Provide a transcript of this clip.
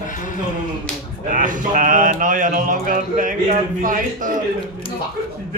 No. Now you're no longer a Vanguard fighter. Fuck.